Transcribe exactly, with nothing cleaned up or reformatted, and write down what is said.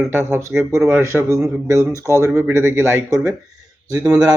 Subscribe করবে আর balloon call করবে, ভিডিওতে কি লাইক করবে। যদি তোমাদের।